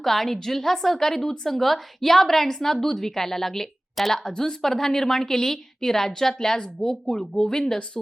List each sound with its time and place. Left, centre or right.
0.0 s a woman's voice: centre
7.1 s speech: left
7.5 s speech: centre